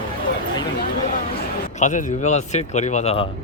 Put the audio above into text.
다 이런 느낌. 가장 유명한 street 거리마다.